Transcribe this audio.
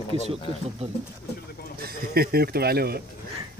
كيس يؤكل في الظل. يكتب عليه.